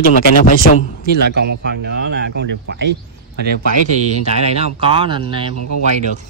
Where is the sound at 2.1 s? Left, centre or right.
Right.